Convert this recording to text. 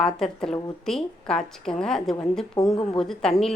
பாத்திரத்தில் ஊற்றி காய்ச்சிக்கோங்க. அது வந்து பொங்கும்போது தண்ணியில்.